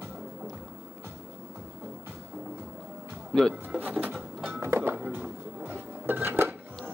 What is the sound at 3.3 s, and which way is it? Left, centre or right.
Speech, centre.